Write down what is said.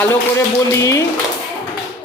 ভালো করে বলি।